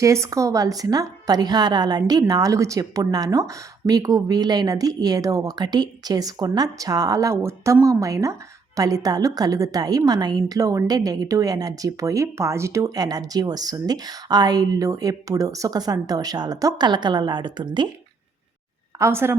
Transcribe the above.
చేసుకోవాల్సిన పరిహారాలండి 4 చెప్పున్నాను. మీకు వీలైనది ఏదో ఒకటి చేసుకున్న చాలా ఉత్తమమైన ఫలితాలు కలుగుతాయి. మన ఇంట్లో ఉండే నెగిటివ్ ఎనర్జీ పోయి పాజిటివ్ ఎనర్జీ వస్తుంది. ఆ ఇల్లు ఎప్పుడు సుఖ సంతోషాలతో కలకలలాడుతుంది. అవసరం.